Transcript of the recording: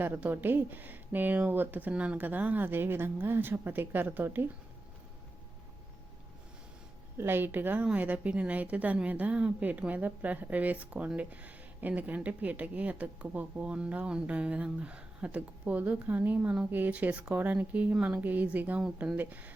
కర్రతోటి నేను ఒత్తుతున్నాను కదా, అదే విధంగా చపాతీ కర్రతోటి లైట్గా మైదా పిండిని అయితే దాని మీద పీట మీద వేసుకోండి. ఎందుకంటే పీటకి అతుక్కుపోకుండా ఉండే విధంగా, అతుక్కుపోదు కానీ మనకి చేసుకోవడానికి మనకి ఈజీగా ఉంటుంది.